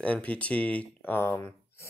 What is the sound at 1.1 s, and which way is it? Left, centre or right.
Speech, left.